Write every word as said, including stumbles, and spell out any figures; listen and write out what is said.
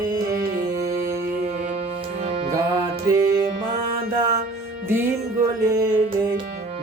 ঘাটে বাঁধা দিন গলে রে।